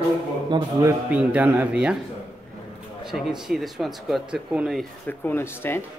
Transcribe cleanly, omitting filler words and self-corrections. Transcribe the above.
A lot of work being done over here. So you can see this one's got the corner stand.